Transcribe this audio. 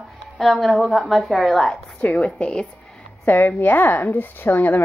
And I'm going to hook up my fairy lights too with these. So yeah, I'm just chilling at the moment.